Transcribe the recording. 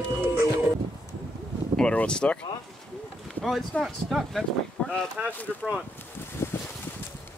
What, or what's stuck? Huh? Oh, it's not stuck. That's where you park. Passenger front.